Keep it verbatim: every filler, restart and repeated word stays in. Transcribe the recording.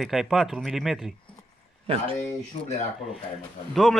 Că ai patru milimetri. Are șubler acolo care măsoară. Domnule.